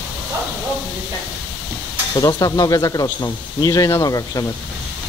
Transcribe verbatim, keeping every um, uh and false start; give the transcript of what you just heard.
Dobrze, dobrze, jest tak. To dostaw nogę zakroczną. Niżej na nogach, Przemek.